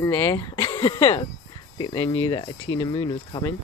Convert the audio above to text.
In there. I think they knew that Ateena Moon was coming.